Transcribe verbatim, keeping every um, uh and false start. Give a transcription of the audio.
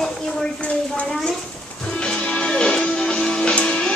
You worked really hard on it.